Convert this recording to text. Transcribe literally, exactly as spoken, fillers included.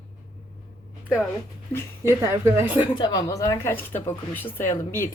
Devam et. Yeter bu kadar. Tamam, o zaman kaç kitap okumuşuz sayalım. bir,